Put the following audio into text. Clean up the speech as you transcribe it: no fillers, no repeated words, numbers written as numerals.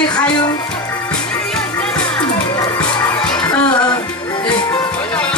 가요. 네.